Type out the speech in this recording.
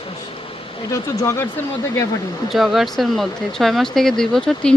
এটা হচ্ছে জগার্সের মধ্যে গ্যাবার্ডিন। জগার্সের মধ্যে 6 মাস থেকে 2 বছর।